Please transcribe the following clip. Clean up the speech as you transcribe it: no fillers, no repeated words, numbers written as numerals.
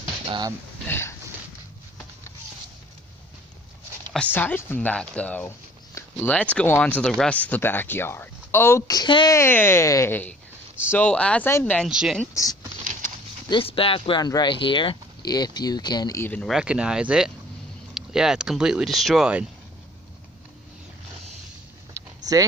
Aside from that, though, let's go on to the rest of the backyard. Okay! So, as I mentioned, this background right here, if you can even recognize it, yeah, it's completely destroyed. See?